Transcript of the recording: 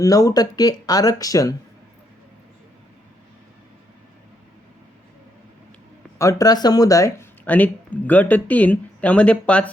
9% आरक्षण, 18 समुदाय आणि गट 3 त्यामध्ये 5.